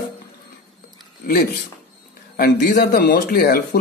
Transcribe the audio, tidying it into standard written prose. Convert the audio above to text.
lips, and these are the mostly helpful.